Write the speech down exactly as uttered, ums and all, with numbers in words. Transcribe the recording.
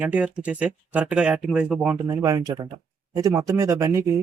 ఎన్టీఆర్ తో చేస్తే కరెక్ట్ గా యాక్టింగ్ వైజ్ గా బాగుంటుందని భావించారంట. అయితే మొత్తం మీద బన్నీకి.